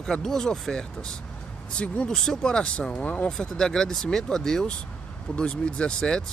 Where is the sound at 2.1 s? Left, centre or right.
Centre.